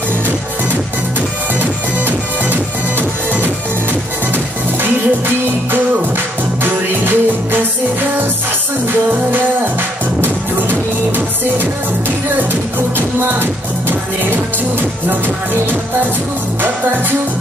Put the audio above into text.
पिरतीको डोरीले कसेर शासन गर, मुटुमै बसेर पिरतीको खिलमा माने छु नमाने लतार्छु लतार्छु।